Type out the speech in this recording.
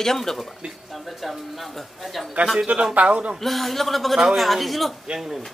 Jam berapa, Pak? Sampai jam 6. Jam Kasih itu dong, tahu dong. Lah, ini kenapa nggak dari tadi sih lo? Yang ini nih.